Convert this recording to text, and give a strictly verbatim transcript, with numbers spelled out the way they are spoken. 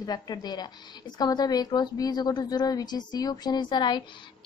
Vector दे रहा है। इसका मतलब A cross B is equal to zero, which is C option is the right.